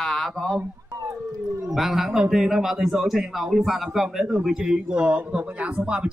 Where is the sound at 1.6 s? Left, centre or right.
Centre.